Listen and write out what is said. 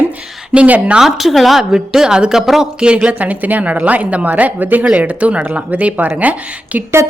நீங்கள் நாற்றுகளாக விட்டு அதுக்கப்புறம் கீரைகளை தனித்தனியாக நடலாம். இந்த மாதிரி விதைகளை எடுத்தும் நடலாம். விதை பாருங்க, கிட்ட.